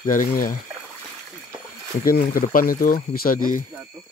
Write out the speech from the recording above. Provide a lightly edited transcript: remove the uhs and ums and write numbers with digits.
Jaringnya. Mungkin ke depan itu bisa di.